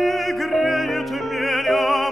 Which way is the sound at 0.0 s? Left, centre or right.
Centre.